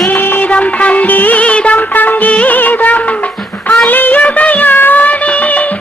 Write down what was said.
സംഗീതം സംഗീതം സംഗീതം അലിയുകയാണേ.